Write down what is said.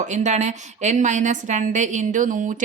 എന്താണ്? N minus 2 into 100.